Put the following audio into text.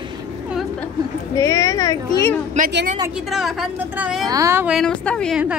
¿Cómo está? Bien, aquí. Me tienen aquí trabajando otra vez. Ah, bueno, está bien, está